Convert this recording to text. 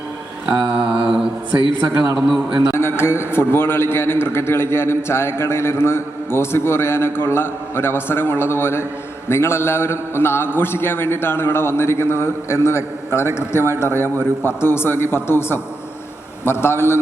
സെയിൽസൊക്കെ നടന്നു എന്ന്. നിങ്ങൾക്ക് ഫുട്ബോൾ കളിക്കാനും ക്രിക്കറ്റ് കളിക്കാനും ചായക്കടയിലിരുന്ന് ഗോസിപ്പ് പറയാനൊക്കെ ഉള്ള ഒരവസരമുള്ളതുപോലെ നിങ്ങളെല്ലാവരും ഒന്ന് ആഘോഷിക്കാൻ വേണ്ടിയിട്ടാണ് ഇവിടെ വന്നിരിക്കുന്നത് എന്ന് വളരെ കൃത്യമായിട്ടറിയാം. ഒരു 10 ദിവസമെങ്കിൽ 10 ദിവസം ഭർത്താവിൽ നിന്ന്.